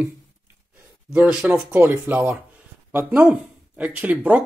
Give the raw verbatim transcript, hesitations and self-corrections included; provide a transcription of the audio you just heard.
version of cauliflower. But no, actually broccoli.